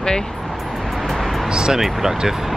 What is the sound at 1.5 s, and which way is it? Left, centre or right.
Speech, right.